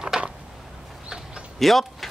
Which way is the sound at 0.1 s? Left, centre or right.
Centre.